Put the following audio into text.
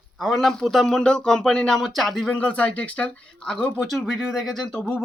আমার নাম প্রতাপ মণ্ডল, কোম্পানির নাম হচ্ছে আদি বেঙ্গল সাই টেক্সটাইল। আগেও প্রচুর ভিডিও দেখেছেন, তবুও।